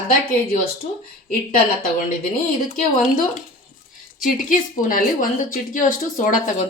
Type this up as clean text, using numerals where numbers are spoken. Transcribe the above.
ಅರ್ಧ ಕೆಜಿಯಷ್ಟು ಹಿಟ್ಟನ್ನು ತಗೊಂಡಿದ್ದೀನಿ. ಇದಕ್ಕೆ ಒಂದು ಚಿಟಕಿ ಸ್ಪೂನಲ್ಲಿ ಒಂದು ಚಿಟಿಕೆಯಷ್ಟು ಸೋಡಾ.